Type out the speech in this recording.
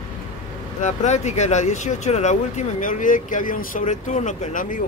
La práctica de las 18 era la última y me olvidé que había un sobreturno con el amigo.